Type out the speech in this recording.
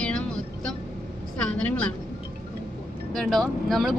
വേണം, മൊത്തം സാധനങ്ങളാണ്. ഇതുണ്ടോ, നമ്മൾ.